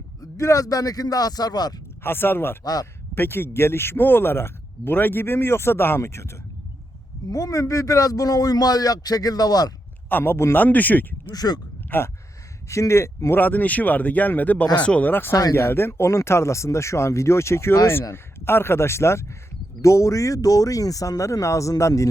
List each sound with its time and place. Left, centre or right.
0.2 s speech: left
2.0 s speech: left
7.3 s speech: left
10.1 s speech: left
11.3 s speech: left
11.9 s speech: left
12.6 s speech: left
13.4 s speech: left